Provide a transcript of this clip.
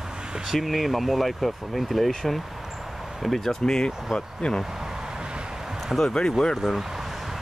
A chimney, but more like for ventilation. Maybe just me, but you know. Although very weird though.